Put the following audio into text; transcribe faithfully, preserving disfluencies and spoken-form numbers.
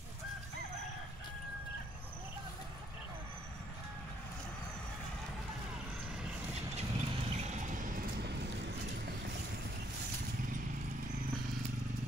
(no speech)